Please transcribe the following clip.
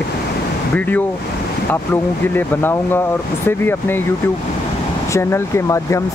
Video आप लोगों के लिए बनाऊंगा और उसे भी अपने यूट्यूब चैनल के माध्यम।